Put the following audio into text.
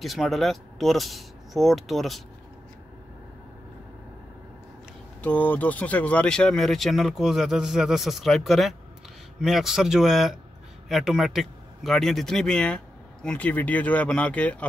किस मॉडल है, तोरस, फोर्ड तोरस। तो दोस्तों से गुजारिश है मेरे चैनल को ज़्यादा से ज़्यादा सब्सक्राइब करें। मैं अक्सर जो है ऑटोमेटिक गाड़ियाँ जितनी भी हैं उनकी वीडियो जो है बना के।